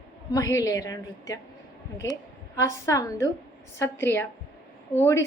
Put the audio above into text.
ಮಹಿಳೆಯರ ನೃತ್ಯ. ಹಾಗೆ ಅಸ್ಸಾಂದು ಸತ್ರಿಯ.